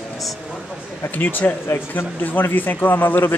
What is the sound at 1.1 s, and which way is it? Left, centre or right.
Speech, left.